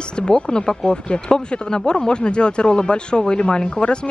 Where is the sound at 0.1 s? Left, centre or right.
Left.